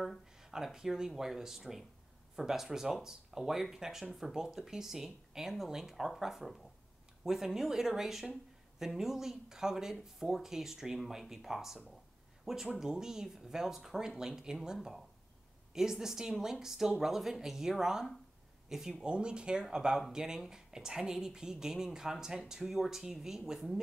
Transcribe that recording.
On a purely wireless stream. For best results, a wired connection for both the PC and the Link are preferable. With a new iteration, the newly coveted 4K stream might be possible, which would leave Valve's current Link in limbo. Is the Steam Link still relevant a year on? If you only care about getting a 1080p gaming content to your TV with